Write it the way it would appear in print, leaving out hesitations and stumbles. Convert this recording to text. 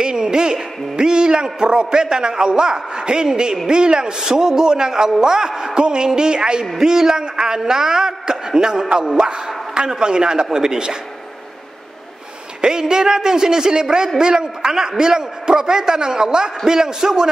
Hindi bilang propeta ng Allah, hindi bilang sugo ng Allah, kung hindi ay bilang anak ng Allah. Ano pang hinahanap mong ebidensya? Hindi natin siniselebrate bilang anak, bilang propeta ng Allah, bilang sugo.